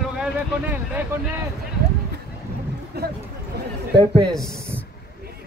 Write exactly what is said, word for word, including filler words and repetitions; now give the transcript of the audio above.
Ve con él, ve con él. Pepes.